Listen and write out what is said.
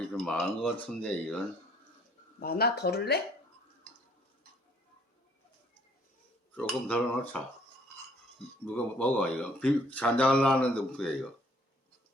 좀 많은 것 같은데 이건. 많아? 덜을래? 조금 덜어놓자. 누가 먹어 이거. 간장을 하는데 어떻게 이거.